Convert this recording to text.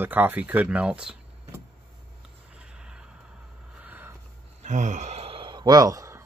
The coffee could melt. Well,